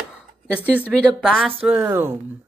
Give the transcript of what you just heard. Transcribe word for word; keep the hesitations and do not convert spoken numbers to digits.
This used to be the bathroom.